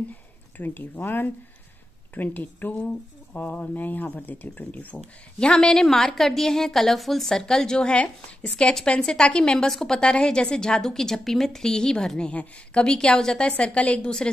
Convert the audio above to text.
21, 22 और मैं यहाँ भर देती हूँ 24। यहाँ मैंने मार्क कर दिए हैं कलरफुल सर्कल जो है स्केच पेन से, ताकि मेंबर्स को पता रहे जैसे जादू की झप्पी में 3 ही भरने हैं। कभी क्या हो जाता है सर्कल एक दूसरे।